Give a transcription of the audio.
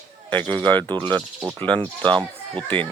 একই গাড়িতে উঠলেন ট্রাম্প, পুতিন।